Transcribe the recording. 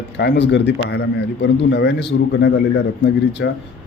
कायमच गर्दी पाहायला मिळाली, परंतु नव्याने सुरू करण्यात आलेल्या रत्नागिरीच्या.